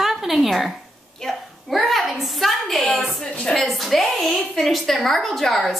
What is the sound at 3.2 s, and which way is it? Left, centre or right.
Speech, centre.